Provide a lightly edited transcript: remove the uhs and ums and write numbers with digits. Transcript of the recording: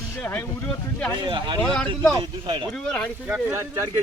4।